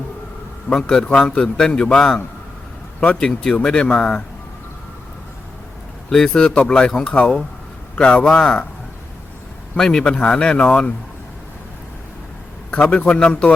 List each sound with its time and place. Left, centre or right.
0.7 s a man's voice: centre
6.1 s a man's voice: centre
9.7 s a man's voice: centre
12.7 s a man's voice: left